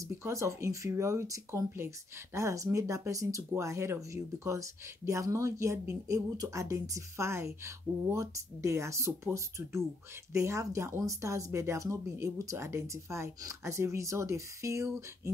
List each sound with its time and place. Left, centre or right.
0.0 s speech: right